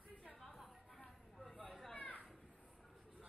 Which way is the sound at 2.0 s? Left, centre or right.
Left.